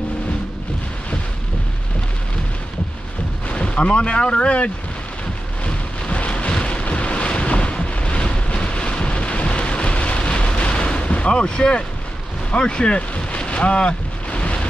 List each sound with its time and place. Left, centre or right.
3.4 s speech: left
6.0 s wind noise: left
12.4 s vehicle: centre